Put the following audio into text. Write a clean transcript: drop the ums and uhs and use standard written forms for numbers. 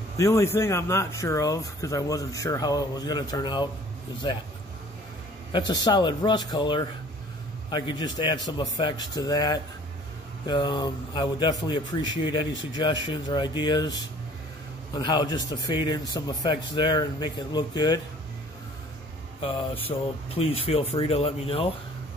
The only thing I'm not sure of, because I wasn't sure how it was going to turn out, is that. That's a solid rust color. I could just add some effects to that. I would definitely appreciate any suggestions or ideas on how just to fade in some effects there and make it look good. So please feel free to let me know.